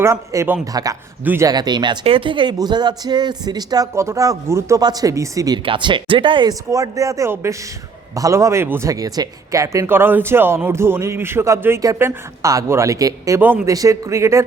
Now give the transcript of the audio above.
এবং ঢাকা দুই জায়গাতেই ম্যাচ। এ থেকেই বোঝা যাচ্ছে সিরিজটা কতটা গুরুত্ব পাচ্ছে বিসিবির কাছে, যেটা স্কোয়াড দেওয়াতেও বেশ ভালোভাবে বোঝা গিয়েছে। ক্যাপ্টেন করা হয়েছে অনূর্ধ্ব 19 বিশ্বকাপ জয়ী ক্যাপ্টেন আকবর আলীকে এবং দেশের ক্রিকেটের।